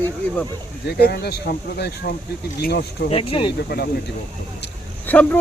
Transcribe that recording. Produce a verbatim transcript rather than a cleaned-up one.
এইভাবে। যে কারণে সাম্প্রদায়িক সম্প্রীতি বিনষ্ট হচ্ছে, এই ব্যাপারে আপনার কি বক্তব্য? সাম্প্রদায়িক।